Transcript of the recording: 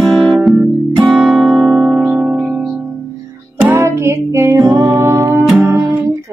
Bakit ngayon?